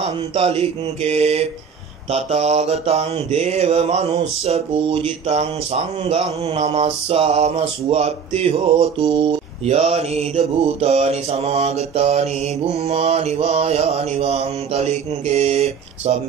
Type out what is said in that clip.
antalikkhe, tathāgataṃ devamanussapūjitaṃ, saṅghaṃ namassāma suvatthi hotu. Yānīdha bhūtāni samāgatāni, bhummāni vā yāni va antalikkhe,